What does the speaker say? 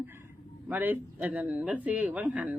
บ่ได้อันนั้นบ่ซื้อบางหัน